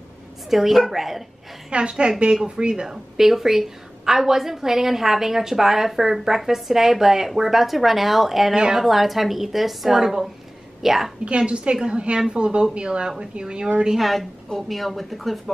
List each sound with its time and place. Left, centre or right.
0.5 s a woman's voice: centre
1.7 s a woman's voice: right; by 9.9 s centre
9.9 s a woman's voice: centre
11.2 s a woman's voice: right
13.9 s a woman's voice: centre